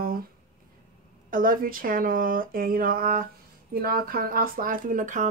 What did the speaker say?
I love your channel, and, you know, I'll slide through in the comments.